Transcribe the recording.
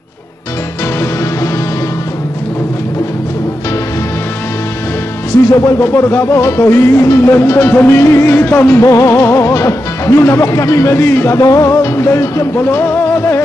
Si yo vuelvo por Gaboto y no encuentro mi tambor, ni una voz que a mí me diga dónde el tiempo lo dejó.